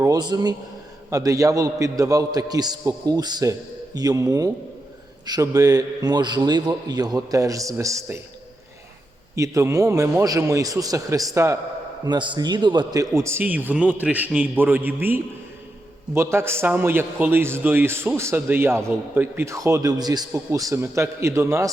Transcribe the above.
Розумі, а диявол піддавав такі спокуси йому, щоби, можливо, його теж звести. І тому ми можемо Ісуса Христа наслідувати у цій внутрішній боротьбі, бо так само, як колись до Ісуса диявол підходив зі спокусами, так і до нас.